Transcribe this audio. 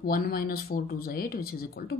1 minus 4 2 8, which is equal to.